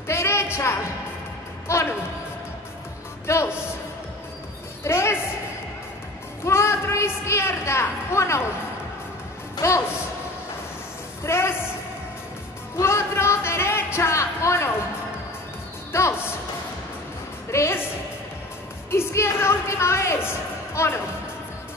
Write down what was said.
Derecha. 1, 2, 3, 4, izquierda. 1, 2, 3, 4, derecha. 1, 2, 3, izquierda última vez. 1.